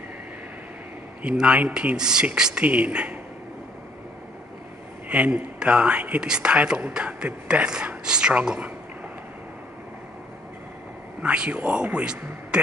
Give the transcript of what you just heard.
In 1916, and it is titled The Death Struggle. Now, he always